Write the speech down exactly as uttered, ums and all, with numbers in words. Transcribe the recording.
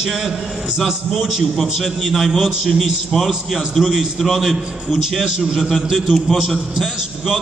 Się zasmucił poprzedni najmłodszy mistrz Polski, a z drugiej strony ucieszył, że ten tytuł poszedł też w